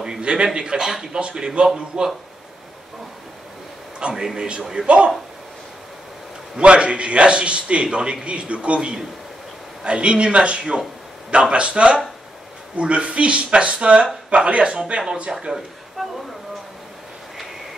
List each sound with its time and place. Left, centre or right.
0.0 s a man's voice: right
4.0 s a man's voice: right
6.5 s a man's voice: right
16.0 s speech: centre